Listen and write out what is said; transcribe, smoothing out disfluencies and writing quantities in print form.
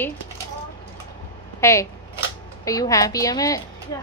Hey, are you happy, Emmett? Yeah.